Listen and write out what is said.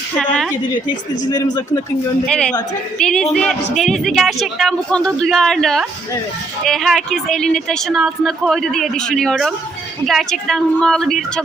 Tedarik ediliyor. Tekstilcilerimiz akın akın gönderiyor zaten. Denizli gerçekten bu konuda duyarlı. Evet. Herkes elini taşın altına koydu diye düşünüyorum. Bu gerçekten hummalı bir çalışma.